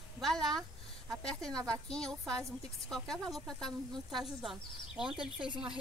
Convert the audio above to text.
Vai lá, aperta aí na vaquinha ou faz um pix de qualquer valor para estar nos ajudando. Ontem ele fez uma